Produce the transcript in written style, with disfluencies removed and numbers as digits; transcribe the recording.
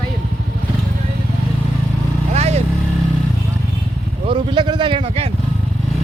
আইন ও রুবিল্লা করে যাই না কেন?